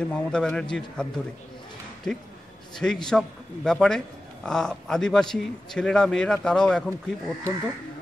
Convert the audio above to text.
মমতা ব্যানার্জির হাত ধরে। ঠিক সেই সব ব্যাপারে আদিবাসী ছেলেরা মেয়েরা তারাও এখন খুব অত্যন্ত।